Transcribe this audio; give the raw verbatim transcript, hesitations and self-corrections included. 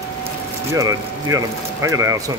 You gotta, you gotta, I gotta have something.